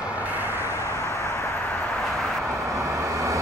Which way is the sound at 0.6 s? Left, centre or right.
Right.